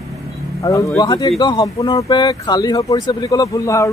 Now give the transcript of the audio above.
আৰু গুৱাহাটী একদম সম্পূৰ্ণৰূপে খালী হৈ পৰিছে বুলি ক'লেও ভুল নহয়। আৰু।